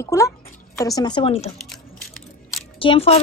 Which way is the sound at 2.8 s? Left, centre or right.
Centre.